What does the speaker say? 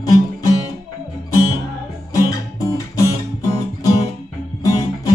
(no speech)